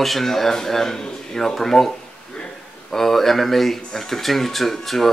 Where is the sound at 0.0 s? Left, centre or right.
Centre.